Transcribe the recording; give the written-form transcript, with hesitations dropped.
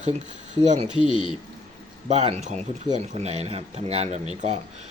เครื่องที่ บ้านของเพื่อนๆคนไหนนะครับทำงานแบบนี้ก็